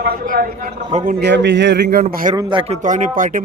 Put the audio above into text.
बघून घ्या, मी हे रिंगण बाहेरून दाखवतो आणि पाठी.